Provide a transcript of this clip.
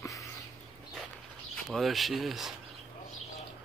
Well, there she is.